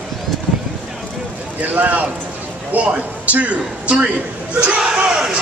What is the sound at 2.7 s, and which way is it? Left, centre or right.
Speech, right.